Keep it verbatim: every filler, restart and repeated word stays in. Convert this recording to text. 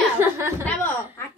Tá bom.